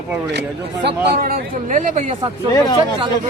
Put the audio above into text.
पड़ेगा जो सब परवड़ा, ले ले भैया, 700 रुपये, चल, चालू.